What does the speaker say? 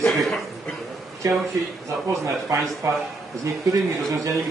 Niezwykłe. Chciałem się zapoznać Państwa z niektórymi rozwiązaniami.